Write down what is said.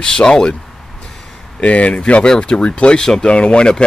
Solid. And if I ever have to replace something, I'm going to wind up